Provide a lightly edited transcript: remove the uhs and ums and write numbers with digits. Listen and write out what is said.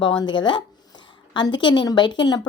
బాగుంది కదా. అందుకే నేను బయటికి వెళ్ళినప్పుడు.